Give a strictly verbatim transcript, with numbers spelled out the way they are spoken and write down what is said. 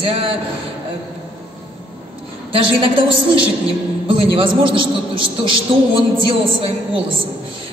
Даже иногда услышать не, было невозможно, что, что, что он делал своим голосом.